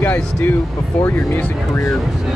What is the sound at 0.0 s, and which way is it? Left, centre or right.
Speech, left.